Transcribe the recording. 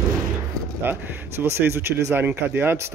Tá? Se vocês utilizarem cadeados,